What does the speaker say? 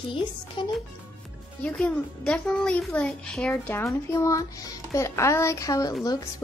Piece, kind of. You can definitely leave the hair down if you want, but I like how it looks.